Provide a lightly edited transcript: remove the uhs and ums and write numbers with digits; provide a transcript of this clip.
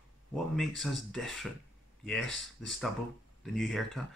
What makes us different? Yes, the stubble, the new haircut.